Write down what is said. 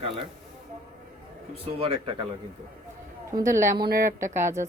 Colour, খুব সোবার একটা colour কিন্তু। মধ্যে লেমনের একটা কাজ আছে।